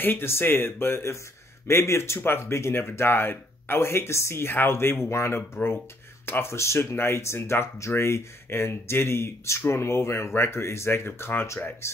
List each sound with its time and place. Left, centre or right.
0.0 s speech: left